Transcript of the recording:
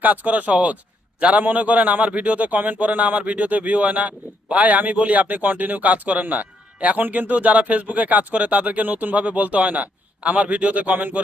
কাজ করা সহজ। যারা মনে করেন আমার ভিডিওতে কমেন্ট করে না, আমার ভিডিওতে ভিউ হয় না, ভাই আমি বলি আপনি কন্টিনিউ কাজ করেন না। এখন কিন্তু যারা ফেসবুকে কাজ করে তাদেরকে নতুনভাবে বলতে হয় না আমার ভিডিওতে কমেন্ট করে।